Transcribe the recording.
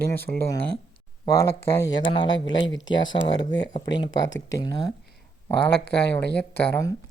அப்படின்னு சொல்லுவேங்க. வாழைக்காய் எதனால் விலை வித்தியாசம் வருது அப்படின்னு பார்த்துக்கிட்டிங்கன்னா, வாழைக்காயுடைய தரம்.